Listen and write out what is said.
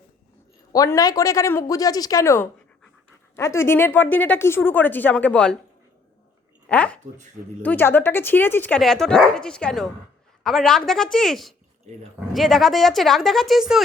অন্যায় করে এখানে মুখ গুজে আছিস কেন? হ্যাঁ, তুই দিনের পর দিন এটা কি শুরু করেছিস আমাকে বল। হ্যাঁ, তুই চাদরটাকে ছিঁড়েছিস কেন? এতটা ছিঁড়েছিস কেন? আবার রাগ দেখাচ্ছিস? যে দেখাতে যাচ্ছে রাগ দেখাচ্ছিস তুই?